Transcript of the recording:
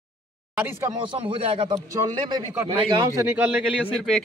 बारिश का मौसम हो जाएगा तब चलने में भी कठिनाई। गांव से निकलने के लिए सिर्फ एक।